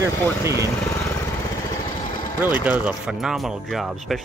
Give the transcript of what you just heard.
14 really does a phenomenal job, especially.